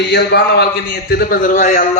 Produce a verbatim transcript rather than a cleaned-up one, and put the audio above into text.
இயல்பான வாழ்க்கை நீ திரும்ப தருவாய் அல்லாஹ்.